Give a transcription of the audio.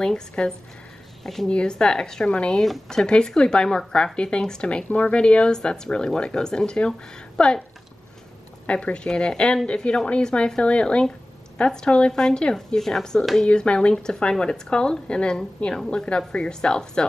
Links, because I can use that extra money to basically buy more crafty things to make more videos. That's really what it goes into, but I appreciate it. And if you don't want to use my affiliate link, that's totally fine too. You can absolutely use my link to find what it's called and then, you know, look it up for yourself. So.